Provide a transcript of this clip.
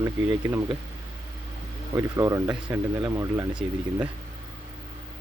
കീഴേക്ക് നമുക്ക് ഒരു ഫ്ലോറുണ്ട്. രണ്ട് നില മോഡലാണ് ചെയ്തിരിക്കുന്നത്.